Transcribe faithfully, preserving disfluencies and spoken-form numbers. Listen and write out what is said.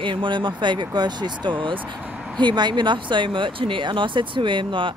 In one of my favourite grocery stores. He made me laugh so much, and, he, and I said to him that.